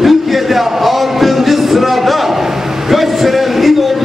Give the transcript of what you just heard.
Türkiye'de 6. sırada göç veren il oldu.